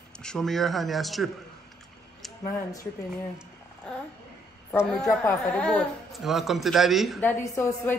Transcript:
Show me your hand, your strip. My hand stripping, yeah. From the drop off of the boat. You want to come to daddy? Daddy's so sweaty.